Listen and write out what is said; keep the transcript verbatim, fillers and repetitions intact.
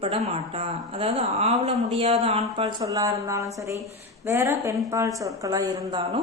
மாட்டா. அதாவது ஆவுல முடியாத ஆண்பால் சொல்லா இருந்தாலும் சரி, வேற பெண்பால் சொற்களா இருந்தாலும்.